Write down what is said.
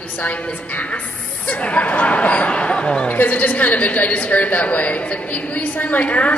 You sign his ass? Because it just kind of, I just heard it that way. It's like, will you sign my ass?